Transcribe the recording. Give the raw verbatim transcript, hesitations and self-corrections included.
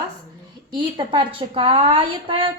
І тепер чекаєте.